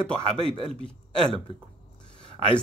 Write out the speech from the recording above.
حبايب قلبي، أهلا بكم. عايز.